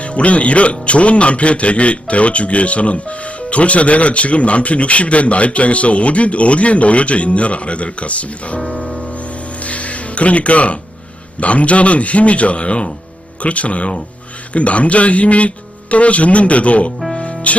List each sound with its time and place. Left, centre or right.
0.0 s a man's voice: left